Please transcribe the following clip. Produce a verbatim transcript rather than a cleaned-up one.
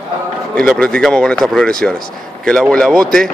Y lo practicamos con estas progresiones. Que la bola bote.